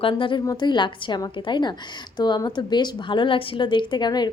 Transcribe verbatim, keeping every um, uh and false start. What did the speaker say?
দোকানদারের মতোই লাগছে আমাকে, তাই না? তো আমার তো বেশ ভালো লাগছিল দেখতে, কেন।